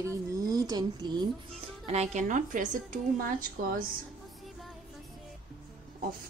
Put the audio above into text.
Very neat and clean, and I cannot press it too much cause of